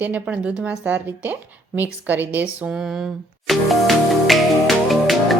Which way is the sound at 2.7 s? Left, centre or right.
Centre.